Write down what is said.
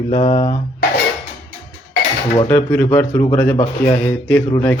Water purifier सुरू करायचे बाकी आहे, ते सुरू नाही.